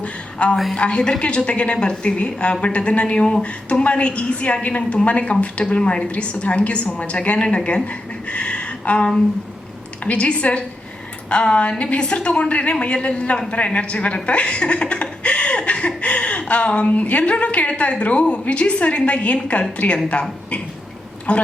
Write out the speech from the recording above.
ಆ ಹೆದರಿಕೆ ಜೊತೆಗೇನೆ ಬರ್ತೀವಿ. ಬಟ್ ಅದನ್ನು ನೀವು ತುಂಬಾ ಈಸಿಯಾಗಿ ನಂಗೆ ತುಂಬಾ ಕಂಫರ್ಟಬಲ್ ಮಾಡಿದ್ರಿ. So thank you so much again and again. Vijay sir, ನಿಮ್ಮ ಹೆಸರು ತೊಗೊಂಡ್ರೇನೆ ಮೈಯಲ್ಲೆಲ್ಲ ಒಂಥರ ಎನರ್ಜಿ ಬರುತ್ತೆ. ಎಲ್ಲರೂ ಕೇಳ್ತಾ ಇದ್ರು, ವಿಜಯ್ ಸರಿಂದ ಏನು ಕಲ್ತ್ರಿ ಅಂತ.